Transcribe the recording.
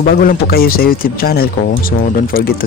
Bago lang po kayo sa YouTube channel ko, so don't forget to